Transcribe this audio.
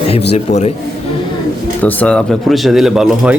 হিফজে পড়ে। তো স্যার, আপনার পরিচয় দিলে ভালো হয়।